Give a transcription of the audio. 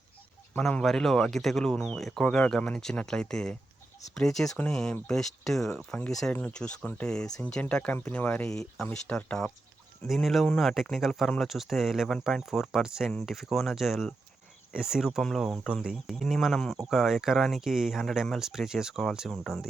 మనం వరిలో అగ్గి తెగులును ఎక్కువగా గమనించినట్లయితే స్ప్రే చేసుకునే బెస్ట్ ఫంగిసైడ్ను చూసుకుంటే సింజెంటా కంపెనీ వారి అమిస్టార్ టాప్. దీనిలో ఉన్న టెక్నికల్ ఫార్ములా చూస్తే 11.4% డిఫికోనజోల్ ఎస్సీ రూపంలో ఉంటుంది. దీన్ని మనం ఒక ఎకరానికి 100 ml spray చేసుకోవాల్సి ఉంటుంది.